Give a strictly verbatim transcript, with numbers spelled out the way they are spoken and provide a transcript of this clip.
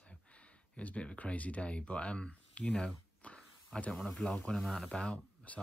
So it was a bit of a crazy day, but um, you know, I don't want to vlog when I'm out and about, so.